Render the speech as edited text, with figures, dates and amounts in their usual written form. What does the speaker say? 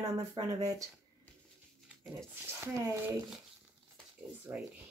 On the front of it, and its tag is right